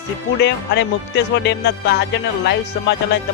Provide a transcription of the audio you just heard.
Sipu dam અને મુક્તેશ્વર ડેમના તાજા અને લાઈવ સમાચાર લઈને.